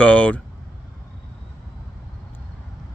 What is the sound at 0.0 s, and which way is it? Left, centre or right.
Speech, centre.